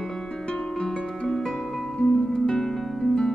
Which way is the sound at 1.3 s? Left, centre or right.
Centre.